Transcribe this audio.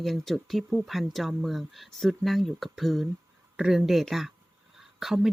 ยังจุดที่ผู้พันจอมเมืองทรุดนั่งอยู่กับพื้น เรืองเดชล่ะ เขาไม่